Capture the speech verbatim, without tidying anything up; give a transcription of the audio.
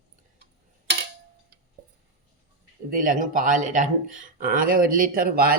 ഇതിലങ്ങ് പാൽ രണ്ട് ആകെ ഒരു ലിറ്റർ പാൽ.